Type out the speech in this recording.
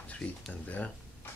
Treatment there.